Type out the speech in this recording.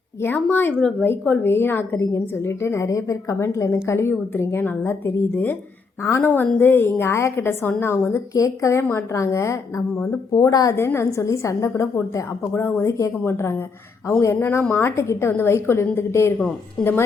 ஏம்மா இவ்வளோ வைக்கோல் வீணாக்குறீங்கன்னு சொல்லிட்டு நிறைய பேர் கமெண்ட்டில் என்ன கழுவி ஊற்றுறீங்க, நல்லா தெரியுது. நானும் வந்து எங்கள் ஆயா கிட்ட சொன்னேன், அவங்க வந்து கேட்கவே மாட்றாங்க. நம்ம வந்து போடாதேன்னு நான் சொல்லி சண்டை கூட போட்டேன். அப்போ கூட அவங்க வந்து கேட்க மாட்றாங்க. அவங்க என்னென்னா மாட்டுக்கிட்ட வந்து வைக்கோல் இருந்துக்கிட்டே இருக்கணும். இந்த மாதிரி.